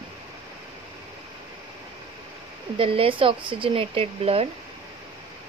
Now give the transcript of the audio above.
The less oxygenated blood.